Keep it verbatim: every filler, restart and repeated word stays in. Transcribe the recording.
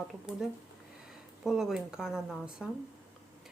Буде половинка ананаса.